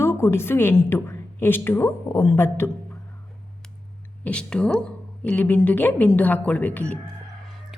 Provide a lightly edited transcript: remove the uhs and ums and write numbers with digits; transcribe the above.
ಕೂಡಿಸು 8 ಎಷ್ಟು? 9. ಎಷ್ಟು? ಇಲ್ಲಿ ಬಿಂದುಗೆ ಬಿಂದು ಹಾಕ್ಕೊಳ್ಬೇಕು ಇಲ್ಲಿ.